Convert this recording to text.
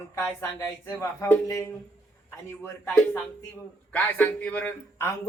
काय सांगायचं बाबा म्हणले आणि वर काय सांगती? काय सांगते बरं? अंग.